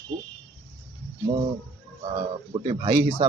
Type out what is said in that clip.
ମୁଁ ଗୋଟେ ଭାଇ ହିସାବରେ।